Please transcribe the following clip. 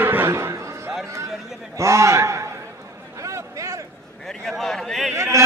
5।